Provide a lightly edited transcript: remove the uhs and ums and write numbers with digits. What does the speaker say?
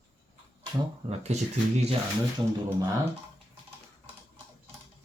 그렇죠? 라켓이 들리지 않을 정도로만.